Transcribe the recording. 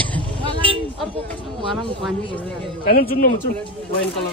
Wine color.